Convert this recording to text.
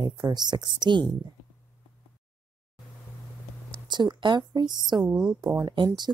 verse 16. To every soul born into